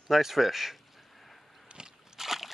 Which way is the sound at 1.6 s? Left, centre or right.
Right.